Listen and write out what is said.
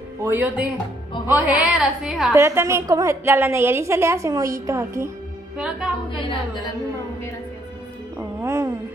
Hoyos de ojeras, hija. Pero también como a la Nayeli se le hacen hoyitos aquí. Pero acá porque de la misma ojera se hace así. Oh.